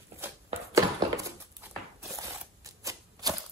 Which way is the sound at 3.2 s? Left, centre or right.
Centre.